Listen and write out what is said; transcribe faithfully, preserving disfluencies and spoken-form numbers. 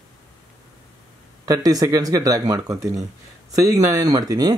Thirty ಸೆಕೆಂಡ್ಸ್ಗೆ drag ಮಾಡ್ಕೊತೀನಿ. So ಈಗ ನಾನೇನು ಮಾಡ್ತೀನಿ.